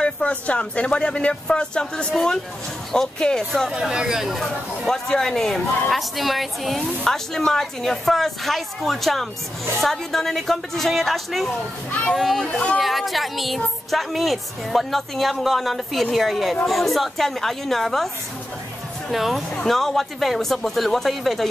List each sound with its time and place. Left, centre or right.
0.0 s speech: left
3.9 s a woman's voice: centre
12.4 s speech: centre
12.7 s a woman's voice: centre